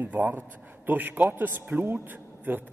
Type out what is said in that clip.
Wort, durch Gottes Blut wird.